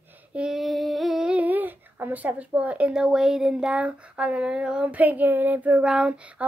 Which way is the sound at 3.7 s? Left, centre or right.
Right.